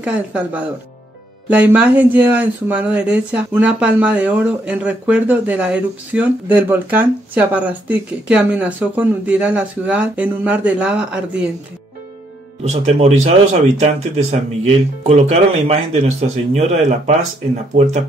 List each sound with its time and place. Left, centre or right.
0.0 s speech: centre
12.6 s speech: right